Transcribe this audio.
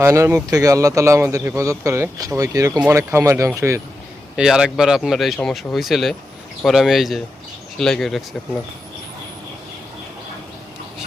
হায়নার মুখ থেকে আল্লাহ তাআলা আমাদের হেফাজত করে সবাইকে। এরকম অনেক খামার ধ্বংস হয়েছে। এই আরেকবার আপনার এই সমস্যা হয়েছিল, পরে আমি এই যে সেলাই করে রাখছি আপনার।